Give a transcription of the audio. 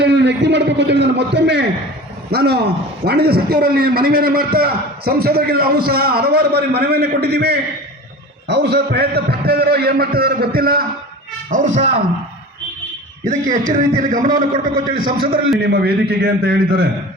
ವ್ಯಕ್ತಿ ಮಾಡಬೇಕು ಅಂತೇಳಿ ನಾನು ಮತ್ತೊಮ್ಮೆ ವಾಣಿಜ್ಯ ಸಚಿವರಲ್ಲಿ ಮನವಿಯನ್ನು ಮಾಡ್ತಾ, ಸಂಸದರಿಗೆ ನಾವು ಸಹ ಹಲವಾರು ಬಾರಿ ಮನವಿಯನ್ನು ಕೊಟ್ಟಿದ್ದೀವಿ. ಅವರು ಸಹ ಪ್ರಯತ್ನ ಪಡ್ತಾ ಇದ್ದಾರೋ, ಏನು ಮಾಡ್ತಾ ಇದ್ದಾರೋ ಗೊತ್ತಿಲ್ಲ. ಅವರು ಸಹ ಇದಕ್ಕೆ ಹೆಚ್ಚಿನ ರೀತಿಯಲ್ಲಿ ಗಮನವನ್ನು ಕೊಡಬೇಕು ಅಂತೇಳಿ ಸಂಸದರಲ್ಲಿ ನಿಮ್ಮ ವೇದಿಕೆಗೆ ಅಂತ ಹೇಳಿದ್ದಾರೆ.